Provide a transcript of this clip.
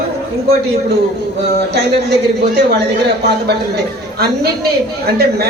ఇంకోటి ఇప్పుడు టైలర్ దగ్గరికి పోతే వాళ్ళ దగ్గర పాత బట్టలు ఉంటాయి. అన్నింటినీ అంటే.